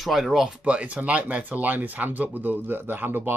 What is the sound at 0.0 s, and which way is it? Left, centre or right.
Speech, centre.